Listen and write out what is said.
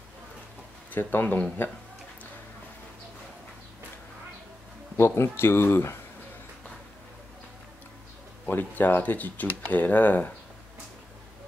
Thiab taub ntoo thiab. Ua koob cws, ua li cas thiaj tsis tsw phem na.